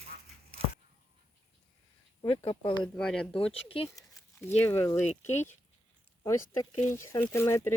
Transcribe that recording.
Викопали два рядочки, є великий, ось такий сантиметрів.